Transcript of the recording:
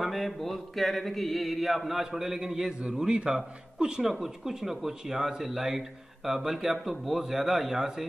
हमें बहुत कह रहे थे कि ये एरिया आप ना छोड़े, लेकिन ये ज़रूरी था कुछ ना कुछ यहाँ से लाइट, बल्कि अब तो बहुत ज़्यादा यहाँ से।